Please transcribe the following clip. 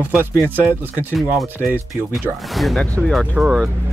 With that being said, let's continue on with today's POV drive. Here next to the Artura,